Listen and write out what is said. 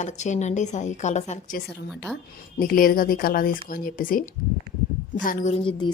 Select చేయండి అంటే ఈ కలర్ సెలెక్ట్ చేశారనమాట. నీకు లేదు కదా ఈ కలర్ తీసుకో అని చెప్పేసి దాని గురించి.